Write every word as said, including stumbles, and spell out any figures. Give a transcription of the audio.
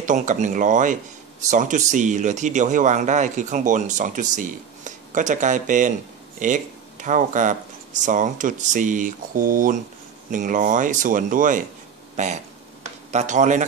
ตรงกับ หนึ่งร้อย สองจุดสี่ เหลือที่เดียวให้วางได้คือข้างบน สองจุดสี่ ก็จะกลายเป็น x เท่ากับ สองจุดสี่ คูณ หนึ่งร้อย ส่วนด้วย แปด ตัดทอนเลยนะ